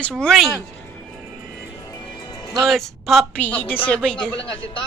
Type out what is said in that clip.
Ray versus Puppy the Survey. Boleh ngasih tahu.